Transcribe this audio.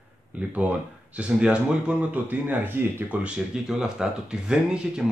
Λοιπόν, σε συνδυασμό λοιπόν με το ότι είναι αργή και κωλυσιεργή και όλα αυτά, το ότι δεν είχε και